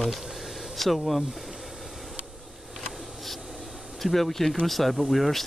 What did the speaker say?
So, it's too bad we can't go inside, but we are.